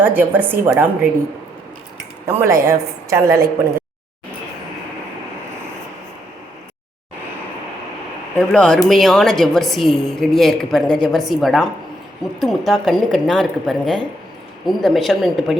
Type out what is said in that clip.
ஜவ்வரிசி வடாம் ரெடி. நம்ம சேனலை லைக் பண்ணுங்கள். எவ்வளோ அருமையான ஜவ்வரிசி ரெடியாக இருக்குது பாருங்கள். ஜவ்வரிசி வடாம் முத்து முத்தாக கண்ணு கண்ணாக இருக்குது பாருங்கள். இந்த மெஷர்மெண்ட் படி.